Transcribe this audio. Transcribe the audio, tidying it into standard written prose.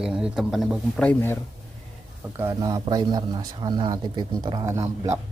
Lagyan ulit ng panibagong primer. Pagka na primer na, saka na natin pipinturahan ng black.